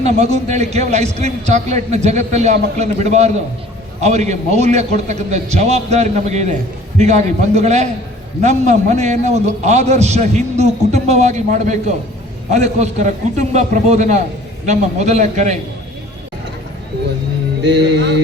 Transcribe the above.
ಮಗು ಅಂತೇಳಿ ಕೇವಲ ಐಸ್ ಕ್ರೀಮ್ ಚಾಕ್ಲೇಟ್ನ ಜಗತ್ತಲ್ಲಿ ಆ ಮಕ್ಕಳನ್ನು ಬಿಡಬಾರ್ದು. ಅವರಿಗೆ ಮೌಲ್ಯ ಕೊಡ್ತಕ್ಕಂಥ ಜವಾಬ್ದಾರಿ ನಮಗೆ ಇದೆ. ಹೀಗಾಗಿ ಬಂಧುಗಳೇ, ನಮ್ಮ ಮನೆಯನ್ನ ಒಂದು ಆದರ್ಶ ಹಿಂದೂ ಕುಟುಂಬವಾಗಿ ಮಾಡಬೇಕು. ಅದಕ್ಕೋಸ್ಕರ ಕುಟುಂಬ ಪ್ರಬೋಧನ ನಮ್ಮ ಮೊದಲ ಕರೆ. ಒಂದೇ.